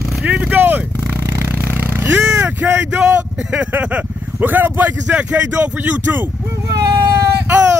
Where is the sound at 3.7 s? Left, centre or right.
Right.